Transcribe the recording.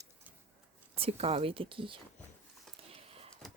Цікавий такий.